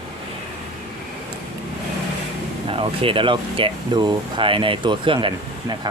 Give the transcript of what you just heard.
โอเคเดี๋ยวเราแกะดูภายในตัวเครื่องกันนะครับ